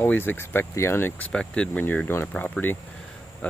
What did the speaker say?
Always expect the unexpected when you're doing a property.